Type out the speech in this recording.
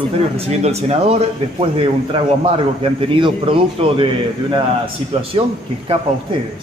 Voluntarios recibiendo al senador después de un trago amargo que han tenido producto de una situación que escapa a ustedes.